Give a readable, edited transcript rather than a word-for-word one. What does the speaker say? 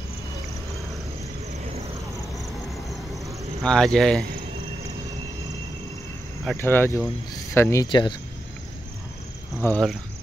आज है 18 जून शनिचर और।